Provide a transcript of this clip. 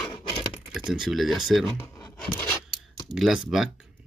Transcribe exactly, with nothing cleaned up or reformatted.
Extensible de acero. Glass back.